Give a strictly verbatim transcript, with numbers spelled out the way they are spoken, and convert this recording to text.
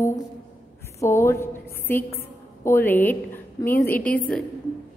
Four, six or eight, means it is.